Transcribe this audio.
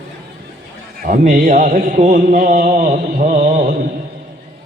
আমি আর কোন ধন।